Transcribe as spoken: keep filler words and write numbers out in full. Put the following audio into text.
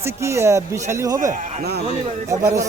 কি বিশালি হবে? না। এবারে।